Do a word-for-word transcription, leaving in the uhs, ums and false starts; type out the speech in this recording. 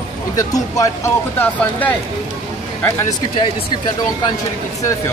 If the two part, I will cut off and die. Right? And the scripture, the scripture don't contradict itself, yo.